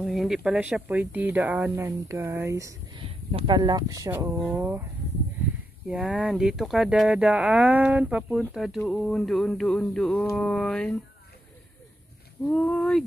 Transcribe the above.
Hindi pala siya pwede daanan, guys. Nakalock siya, oh. Yan, dito ka dadaan, papunta doon, doon, doon, doon. Uy,